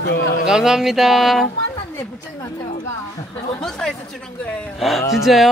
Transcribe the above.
감사합니다. 만났네, 부처님한테 와가. 범어사에서 주는 거예요. 진짜요?